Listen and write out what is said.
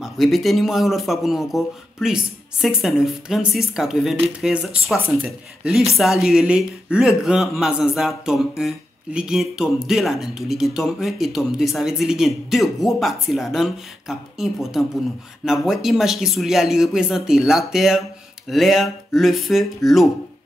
M ap repete nimewo a yon lòt fwa pou nou ankò, +509 36 82 13 67. Liv sa li rele Le Grand Mazanza tome 1. Li gen tome 2 ladann tou. Li gen tome 1 e tome 2. Sa vle di li gen 2 gwo pati ladann k ap enpòtan pou nou. N ap wè imaj ki sou li a, li reprezante la terre, l'air, le feu, l'eau.